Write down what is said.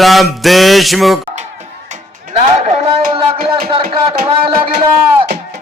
Deshmukh. नाक डुलायला लागल्यासारखा डुलायला लागलेला.